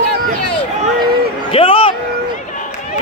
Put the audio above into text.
Get up!